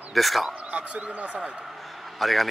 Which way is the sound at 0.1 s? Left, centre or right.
Centre.